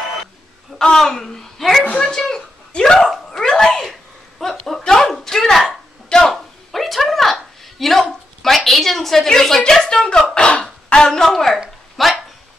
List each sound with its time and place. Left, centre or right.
0.7 s a woman's voice: centre
1.9 s speech: centre
3.3 s dog: centre
4.4 s a sound: centre
6.7 s a sound: centre
8.0 s a woman's voice: centre
10.1 s speech: left
11.1 s a woman's voice: centre
12.0 s dog: centre